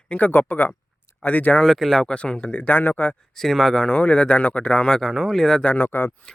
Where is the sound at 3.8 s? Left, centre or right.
Left.